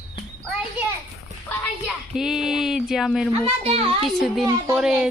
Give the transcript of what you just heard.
এই যে আমের মুকুল কিছুদিন পরে।